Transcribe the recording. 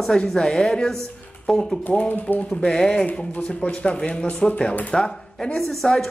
passagensaereas.com.br, como você pode estar vendo na sua tela, tá? É nesse site